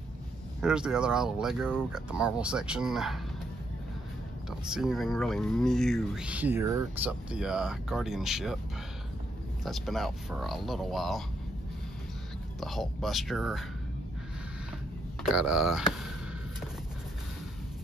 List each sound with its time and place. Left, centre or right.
0.6 s speech: centre
4.5 s speech: centre
9.7 s speech: centre
12.5 s speech: centre
15.2 s speech: centre